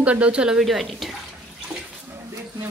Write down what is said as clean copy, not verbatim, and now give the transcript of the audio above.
કરી દઉં, ચલો, વિડીયો એડિટ.